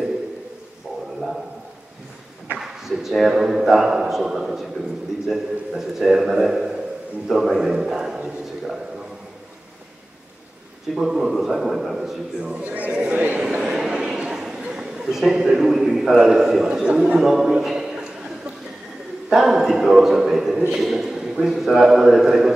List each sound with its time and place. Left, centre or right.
2.5 s a man's voice: centre
11.0 s a man's voice: centre
12.5 s speech: right
13.4 s a man's voice: centre
17.2 s a sound: centre
19.2 s a man's voice: centre